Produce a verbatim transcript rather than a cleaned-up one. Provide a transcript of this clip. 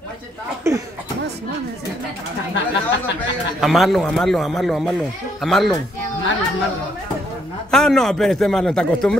A Marlon, a Marlon, a Marlon, a Marlon, a Marlon. Marlon, Marlon. Ah, no, pero este Marlon está acostumbrado.